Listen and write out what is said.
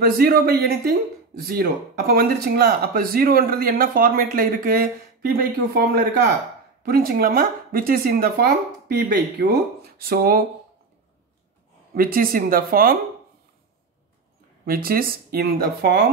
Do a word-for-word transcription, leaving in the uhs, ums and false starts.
இப்போ zero by anything zero. அப்போ வந்துருச்சுங்களா? அப்போ ஜீரோன்றது என்ன ஃபார்மேட்டில் இருக்குது? B by Q ஃபார்மில் இருக்கா? புரிஞ்சுங்களாமா? Which is in the form P by Q. So which is in the form which is in the form.